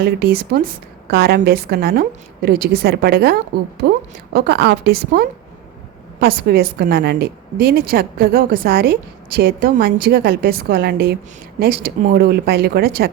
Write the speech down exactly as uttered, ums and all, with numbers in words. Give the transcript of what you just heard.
నాలుగు tea spoons కారం వేసుకున్నాను. రుచికి సరిపడగా ఉప్పు, ఒక half tea spoon పసుపు వేసుకున్నానండి. దీన్ని చక్కగా ఒకసారి చేత్తో మంచిగా కలిపేసుకోవాలండి. నెక్స్ట్ మూడు ఉల్లిపాయలు కూడా చక్కగా.